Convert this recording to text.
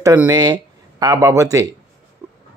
કલેક્ટરને આ બાબતે.